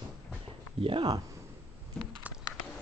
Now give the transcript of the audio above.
Yeah.